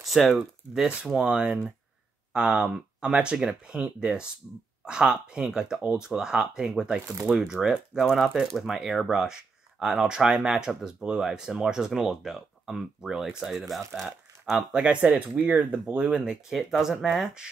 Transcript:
So this one, I'm actually going to paint this hot pink, like the old school, the hot pink with like the blue drip going up it with my airbrush. And I'll try and match up this blue I have similar. So it's going to look dope. I'm really excited about that. Like I said, it's weird. The blue in the kit doesn't match.